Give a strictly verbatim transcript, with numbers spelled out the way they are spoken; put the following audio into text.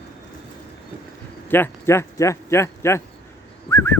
Gel, gel, gel, gel, gel.